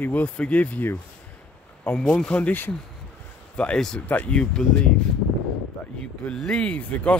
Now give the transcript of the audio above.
He will forgive you on one condition, that is that you believe the gospel.